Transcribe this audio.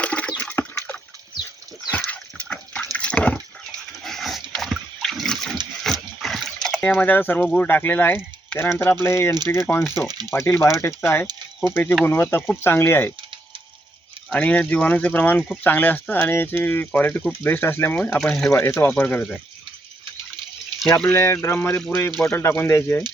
यामध्ये आता सर्व गूळ टाकलेला आहे. त्यानंतर आपलं हे NPK कॉन्सो पाटील बायोटेकचं आहे. खूप याची गुणवत्ता खूप चांगली आहे आणि हे जीवाणूचे प्रमाण खूप चांगले असतं आणि याची क्वालिटी खूप बेस्ट असल्यामुळे आपण याचा वापर करत आहे. हे आपल्या ड्रममध्ये पुरे एक बॉटल टाकून द्यायची आहे.